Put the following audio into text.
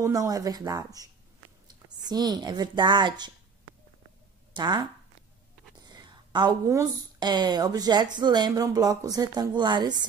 Ou não é verdade? Sim, é verdade, tá? Alguns objetos lembram blocos retangulares,